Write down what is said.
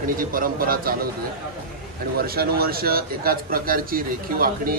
आखणीची परंपरा चालवतोय आणि वर्षानुवर्ष एकाच प्रकारची रेखीव आखणी.